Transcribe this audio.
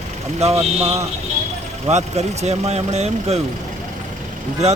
અમદાવાદમાં વાત કરી છે. એમાં એમણે એમ કહ્યું, ગુજરાત.